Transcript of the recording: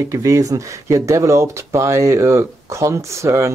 Gewesen. Hier developed by Concern.